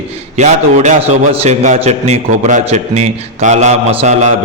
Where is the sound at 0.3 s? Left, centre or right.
Right.